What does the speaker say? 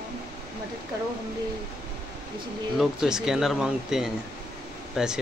मदद करो हम भी, इसलिए लोग तो स्कैनर मांगते हैं पैसे।